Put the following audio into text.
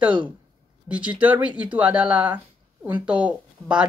Digital read itu adalah untuk.